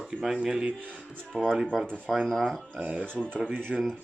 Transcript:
Mieli, spowali bardzo fajna, z Ultravision.